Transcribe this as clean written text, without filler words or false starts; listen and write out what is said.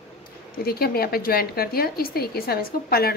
तो देखिए हमने यहाँ पे ज्वाइंट कर दिया। इस तरीके से हम इसको पलट।